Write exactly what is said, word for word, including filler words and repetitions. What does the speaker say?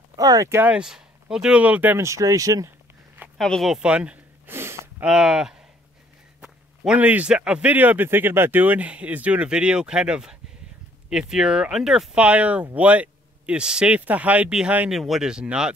All right, guys, we'll do a little demonstration, have a little fun. Uh, one of these, a video I've been thinking about doing is doing a video kind of if you're under fire, what is safe to hide behind and what is not.